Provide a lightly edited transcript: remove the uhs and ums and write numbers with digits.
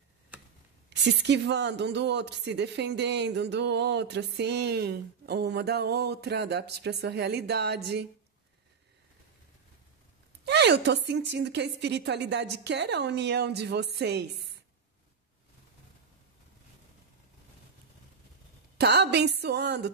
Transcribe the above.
Se esquivando um do outro, se defendendo um do outro, assim, ou uma da outra, adapte para sua realidade. É, eu tô sentindo que a espiritualidade quer a união de vocês. Tá abençoando.